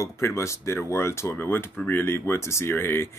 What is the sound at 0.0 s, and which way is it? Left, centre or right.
Speech, left.